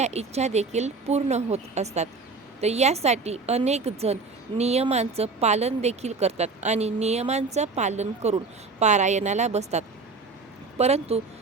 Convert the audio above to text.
इच्छा देखील पूर्ण होत असतात. तर यासाठी अनेक जण नियमांचं पालन देखील करतात आणि नियमांचं पालन करून पारायणाला बसतात. परंतु.